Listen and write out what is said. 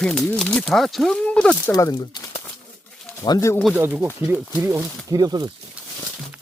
이게 다 전부 다 잘라낸 거야. 완전히 우거져가지고 길이 없어졌어.